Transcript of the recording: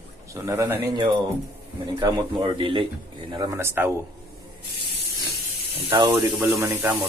So nara na ninyo maningkamot mo or dili, kay nara man nas tawo. Ang tao di kabalo maningkamot.